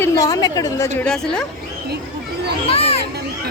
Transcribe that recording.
మొహం ఎక్కడ ఉందో చూడు అసలు.